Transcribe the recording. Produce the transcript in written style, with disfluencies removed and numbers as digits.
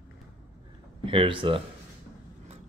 Here's the